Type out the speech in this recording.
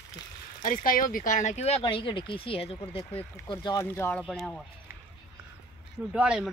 और इसका यो भी कारण है कि वह घणी घड़की सी है, जो कर देखो एक कुकर जाल जाल बना हुआ है। डाले में।